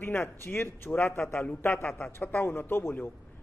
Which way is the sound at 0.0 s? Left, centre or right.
Left.